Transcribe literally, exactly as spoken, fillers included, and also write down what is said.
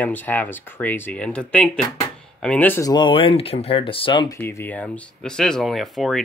Ms have is crazy. And to think that, I mean, this is low end compared to some P V Ms. This is only a four eighty.